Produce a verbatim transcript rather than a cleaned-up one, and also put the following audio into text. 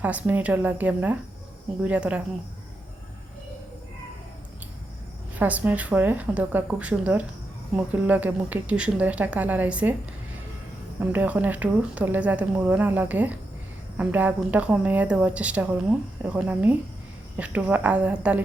পাঁচ মিনিটের লাগে আমরা গুইরা তো রাখবো। পাঁচ মিনিট পরে দোকা খুব সুন্দর মুখের লগে মুখে কি সুন্দর একটা কালার আইছে। আমরা এখন একটু তলে যাতে মুড়ো না লাগে আমরা আগুনটা কমিয়ে দেওয়ার চেষ্টা করবো। এখন আমি একটু আধা।